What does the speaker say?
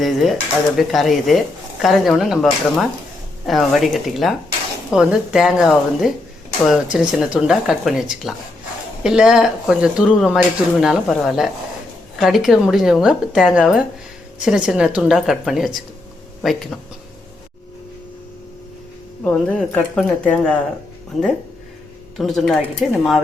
இது அது அப்படியே கரையுது. கரைஞ்ச உடனே நம்ம அப்புறமா வடிகட்டிக்கலாம். இப்போ வந்து தேங்காவை வந்து இப்போ சின்ன சின்ன துண்டாக கட் பண்ணி வச்சுக்கலாம். இல்லை கொஞ்சம் துருவுற மாதிரி துருவினாலும் பரவாயில்ல. கடிக்க முடிஞ்சவங்க தேங்காவை சின்ன சின்ன துண்டாக கட் பண்ணி வைக்கணும். இப்போ வந்து கட் பண்ண தேங்காய் வந்து துண்டு துண்டாக ஆக்கிட்டு இந்த மாவு.